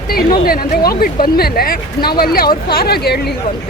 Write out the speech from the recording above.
ಮತ್ತೆ ಇನ್ನೊಂದೇನಂದ್ರೆ, ಹೋಗ್ಬಿಟ್ಟು ಬಂದಮೇಲೆ ನಾವಲ್ಲಿ ಅವ್ರು ಫಾರಾಗಿ ಹೇಳಲಿಲ್ವಂತೆ.